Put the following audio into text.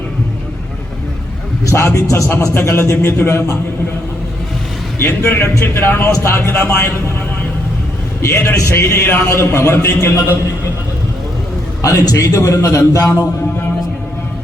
സ്ഥാപിച്ച സമസ്ത കേരള ജംഇയ്യത്തുൽ ഉലമ എന്തൊരു ലക്ഷ്യത്തിലാണോ സ്ഥാപിതമായത്, ഏതൊരു ശൈലിയിലാണോ അത് പ്രവർത്തിക്കുന്നത്, അത് ചെയ്തു വരുന്നത് എന്താണോ?